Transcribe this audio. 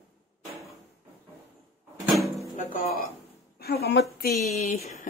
แล้วก็เฮาก็มาจี่